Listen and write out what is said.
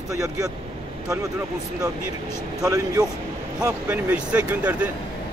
Yargıya talimat verme konusunda bir talebim yok. Halk beni meclise gönderdi.